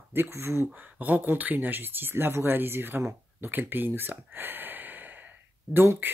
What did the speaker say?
Dès que vous rencontrez une injustice, là, vous réalisez vraiment dans quel pays nous sommes. Donc,